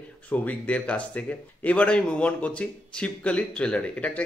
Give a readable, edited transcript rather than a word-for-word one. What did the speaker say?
সৌভিকদের কাছ থেকে। এবার আমি মুভ অন করছি ছিপকালির ট্রেলারে। এটা একটা